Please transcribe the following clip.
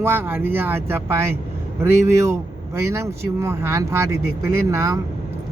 ว่างๆอาจวิญญาอาจจะไปรีวิวไปนั่งชิมอาหารพาเด็กๆไปเล่นน้ำ